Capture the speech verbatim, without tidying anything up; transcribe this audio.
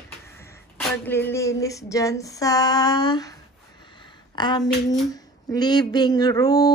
Paglilinis dyan sa aming living room.